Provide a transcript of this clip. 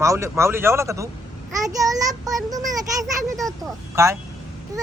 माऊली, माऊली, जेवला का तू? हा, जेवला, पण तुम्हाला काय सांगत होतो? काय?